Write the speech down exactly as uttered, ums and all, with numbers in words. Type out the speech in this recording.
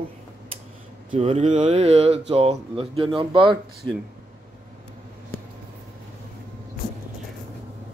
So let's get unboxing.